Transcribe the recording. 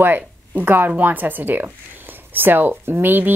What God wants us to do. So maybe